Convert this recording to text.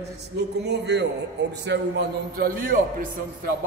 Locomover, ó. Observa o manômetro ali, ó, pressão de trabalho.